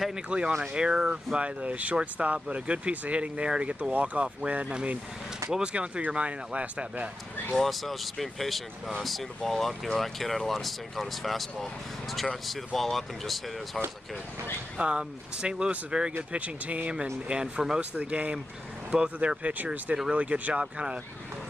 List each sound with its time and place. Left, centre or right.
0.1 s speech: right
1.6 s speech: right
7.5 s speech: centre
14.8 s speech: right
16.3 s speech: right
17.0 s speech: centre
17.7 s speech: right